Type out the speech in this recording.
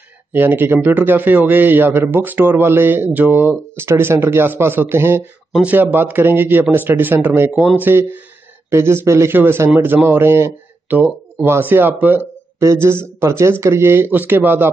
यानी कि computer cafe हो गए या फिर बुक स्टोर वाले जो स्टडी सेंटर के आसपास होते हैं, उनसे आप बात करेंगे कि अपने स्टडी सेंटर में कौन से पेजेस पे लिखे हुए असाइनमेंट जमा हो रहे हैं, तो वहाँ से आप पेजेस परचेज करिए। उसके बाद आप।